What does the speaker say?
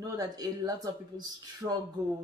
Know that a lot of people struggle.